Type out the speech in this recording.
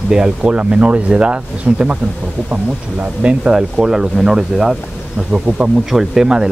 De alcohol a menores de edad. Es un tema que nos preocupa mucho, la venta de alcohol a los menores de edad. Nos preocupa mucho el tema de